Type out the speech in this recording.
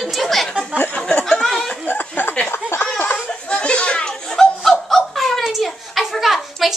Do it. Oh, I have an idea. I forgot. My